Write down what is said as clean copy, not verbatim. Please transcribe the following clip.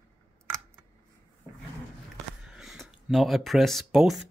Now I press both